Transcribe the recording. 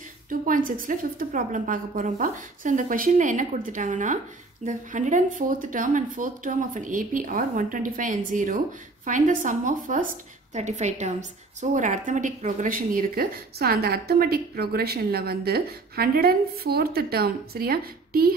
2.6ல் fifth problem பார்க்க போகிறோம்ப்பா. So இந்த கொஷினில் என்ன கொடுத்துட்டாங்கன்னா, இந்த 104th term and fourth term of an AP are 125 and 0. Find the sum of first 35 terms. So ஒரு arithmetic progression இருக்குது. So அந்த அர்த்தமெட்டிக் ப்ரோக்ரஷனில் வந்து 104th term, சரியா? டி.